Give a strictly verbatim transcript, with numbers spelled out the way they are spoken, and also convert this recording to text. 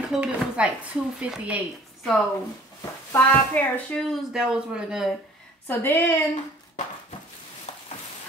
Included was like two fifty-eight. So five pair of shoes, that was really good. So then